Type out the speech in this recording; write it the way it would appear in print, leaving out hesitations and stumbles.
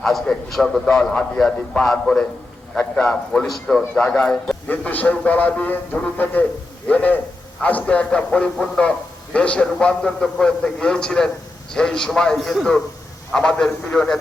আজকে কৃষক দল হাঁটি হাঁটি পা করে একটা বলিষ্ঠ জায়গায়, কিন্তু সেই তলাবিহীন ঝুড়ি থেকে এনে আজকে একটা পরিপূর্ণ দেশে রূপান্তরিত করতে গিয়েছিলেন। সেই সময় কিন্তু আমাদের প্রিয় নেতা।